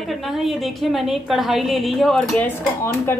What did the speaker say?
करना है, ये देखिए मैंने एक कढ़ाई ले ली है और गैस को ऑन कर।